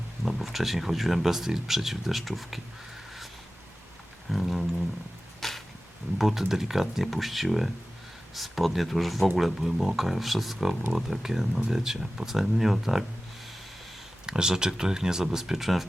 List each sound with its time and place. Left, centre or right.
0.3 s speech: centre
4.3 s speech: centre
5.4 s a sound: centre
6.1 s speech: centre
14.3 s speech: centre